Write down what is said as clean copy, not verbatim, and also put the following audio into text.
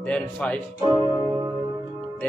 Then 5.